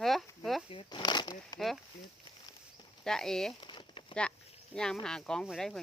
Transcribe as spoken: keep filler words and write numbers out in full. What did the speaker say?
เฮ้อเฮ้อ เฮ้อ จะเอ จะย่างมาหากองเพื่อได้เพื่อ